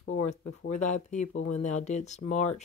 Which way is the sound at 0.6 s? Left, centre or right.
Left.